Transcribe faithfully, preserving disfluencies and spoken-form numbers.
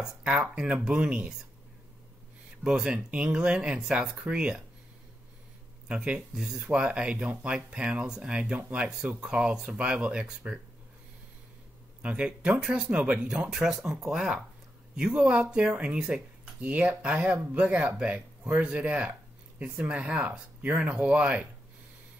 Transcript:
Out in the boonies, both in England and South Korea. Okay, this is why I don't like panels and I don't like so-called survival expert. Okay, don't trust nobody. Don't trust Uncle Al. You go out there and you say, yep, I have a bug out bag. Where's it at? It's in my house. You're in Hawaii.